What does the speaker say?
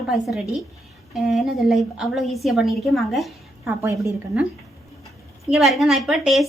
பாயசம் ready. என்ன சொல்ல, அவ்வளோ ஈஸியாக பண்ணியிருக்கேன். வாங்க பார்ப்போம் எப்படி இருக்குன்னு. இங்கே பாருங்க, நான் இப்போ டேஸ்ட்.